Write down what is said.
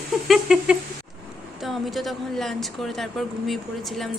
তো আমি তো তখন লাঞ্চ করে তারপর ঘুমিয়ে পড়েছিলাম।